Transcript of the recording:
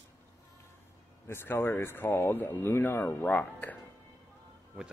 This color is called Lunar Rock with